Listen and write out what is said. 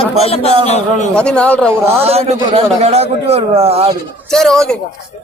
14.5. 14.5 ஒரு ஆடு, ரெண்டு குட்டியோட. கடா குட்டி, ஒரு ஆடு. சரி, ஓகேக்கா.